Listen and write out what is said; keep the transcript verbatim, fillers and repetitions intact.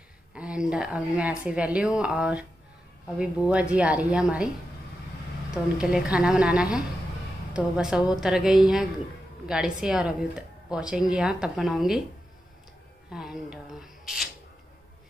And अभी मैं ऐसी वैल्यू हूँ और अभी बुआ जी आ रही है हमारी, तो उनके लिए खाना बनाना है। तो बस अब वो उतर गई हैं गाड़ी से और अभी पहुँचेंगी यहाँ तब बनाऊँगी। एंड।